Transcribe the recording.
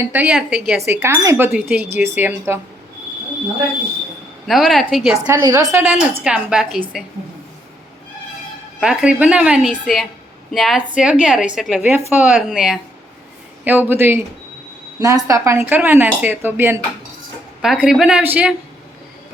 તૈયાર થઈ ગયા છે, કામે બધું થઈ ગયું છે. એમ તો નવરા થઈ ગયા છે, ખાલી રસોડાનું જ કામ બાકી છે. ભાખરી બનાવવાની છે ને આજ છે અગિયારસ, એટલે વેફર ને એવું બધું નાસ્તા પાણી કરવાના છે. તો બેન ભાખરી બનાવશે.